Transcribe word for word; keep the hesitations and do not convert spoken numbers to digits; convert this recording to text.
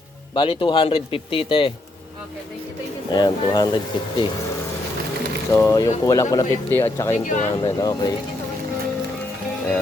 Bali two hundred fifty, te. Okay, thank you, thank you. Ayan, two hundred fifty. So, yung kulang ko na fifty at saka yung two hundred. Okay. Ayan.